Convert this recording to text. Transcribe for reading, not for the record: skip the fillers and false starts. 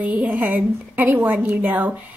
and anyone you know.